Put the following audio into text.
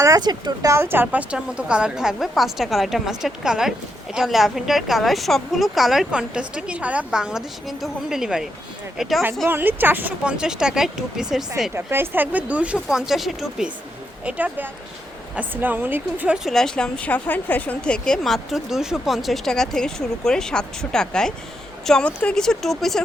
Colour আছে total 4-5টার মতো colour থাকবে, পাঁচটা কালার। এটা মাস্টার্ড কালার, এটা ল্যাভেন্ডার কালার, সবগুলো কালার কন্ট্রাস্টে কিন্তু সারা বাংলাদেশে কিন্তু হোম ডেলিভারি। এটা থাকবে অনলি 450 টাকায় টু পিসের সেট। প্রাইস থাকবে 250-এ টু পিস। এটা আসসালামু আলাইকুম স্যার, চলে আসলাম সাফাইন ফ্যাশন থেকে। মাত্র 250 টাকা থেকে শুরু করে 700 টাকায় চমৎকার কিছু টু পিসের।